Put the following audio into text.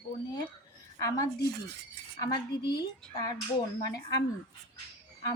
বোনের, আমার দিদি তার বোন মানে আমি।